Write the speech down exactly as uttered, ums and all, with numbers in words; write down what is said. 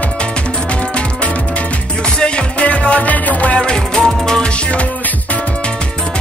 You say you nigga, then you wearing woman shoes.